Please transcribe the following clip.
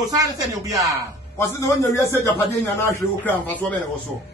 Saa ne sɛdeɛ obiara. Wɔse sɛ wonya wiase agyapadeɛ nyinaa na ahwere wo kra, mfasoɔ bɛn na ɛwɔ soɔ?